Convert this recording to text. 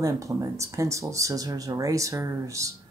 Implements, pencils, scissors, erasers.